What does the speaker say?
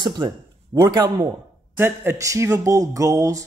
Discipline. Work out more. Set achievable goals.